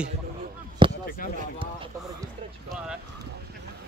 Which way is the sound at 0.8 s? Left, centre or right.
Centre.